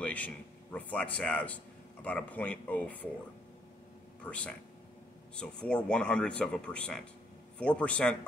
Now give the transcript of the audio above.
Reflects as about a 0.04%. So 4 one-hundredths of a percent. 4%